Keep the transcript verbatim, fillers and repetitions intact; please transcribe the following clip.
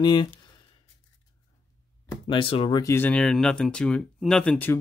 Nice little rookies in here. Nothing too, nothing too.